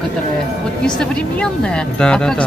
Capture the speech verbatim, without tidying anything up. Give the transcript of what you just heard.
Некоторые. Вот не современные, а как Да, да, да.